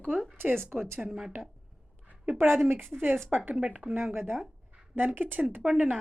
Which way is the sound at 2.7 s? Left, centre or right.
Right.